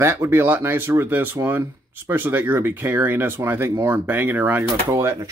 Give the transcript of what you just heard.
That would be a lot nicer with this one, especially that you're going to be carrying this one, I think, more and banging it around. You're going to throw that in the